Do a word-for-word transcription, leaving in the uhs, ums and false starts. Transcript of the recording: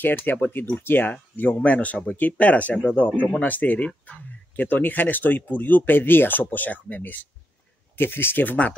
Είχε έρθει από την Τουρκία, διωγμένος από εκεί, πέρασε από εδώ, από το μοναστήρι και τον είχανε στο Υπουργείο Παιδείας όπως έχουμε εμείς και θρησκευμάτων.